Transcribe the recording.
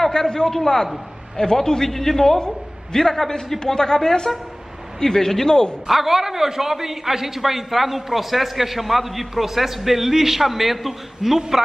Eu quero ver outro lado. Volta o vídeo de novo, vira a cabeça de ponta cabeça e veja de novo. Agora, meu jovem, a gente vai entrar num processo que é chamado de processo de lixamento no